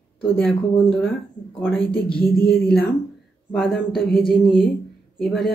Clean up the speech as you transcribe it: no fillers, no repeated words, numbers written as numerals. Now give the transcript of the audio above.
তো দেখো বন্ধুরা, কড়াইতে ঘি দিয়ে দিলাম, বাদামটা ভেজে নিয়ে এবারে।